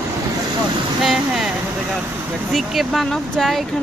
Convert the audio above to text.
হ্যাঁ হ্যাঁ, GK Banff যায় এখান।